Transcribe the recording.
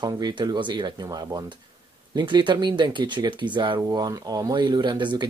Hangvételű Az élet nyomában. Linklater minden kétséget kizáróan a ma élő rendezők.